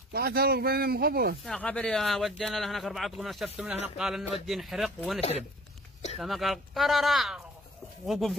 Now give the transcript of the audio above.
بعد بين مخبره. يا خبري ودينا لهناك أربعة طقم نشرتم لهناك، قال انه ودي نحرق ونترب. كما قال قرارا.